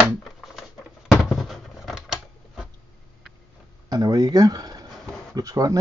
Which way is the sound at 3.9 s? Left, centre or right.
Right.